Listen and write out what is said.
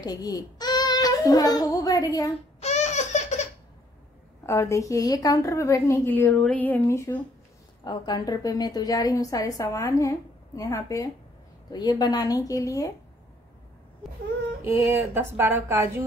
बैठेगी, तुम्हारा भोबू बैठ गया। और देखिए ये काउंटर पे बैठने के लिए रो रही है मीशू। और काउंटर पे मैं तो जा रही हूँ, सारे सामान हैं यहाँ पे। तो ये बनाने के लिए ये 10-12 काजू।